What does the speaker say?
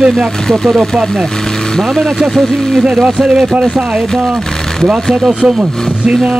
Nevím, jak toto dopadne. Máme na časomíře 29.51, 28.13.